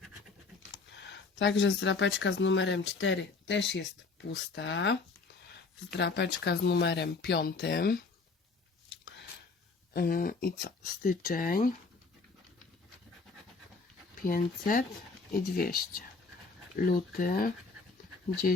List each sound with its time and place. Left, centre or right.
0.9 s speech: left
9.9 s speech: left
14.3 s speech: left